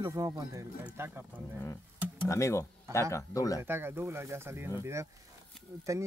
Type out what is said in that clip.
Lo fuimos por el Taca, por el amigo, Taca, Douglas. El Taca, Douglas, ya salí en los videos. Tenía